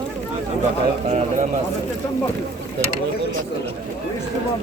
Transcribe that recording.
Dur bakalım kanadına mı? Telefonu koymasın.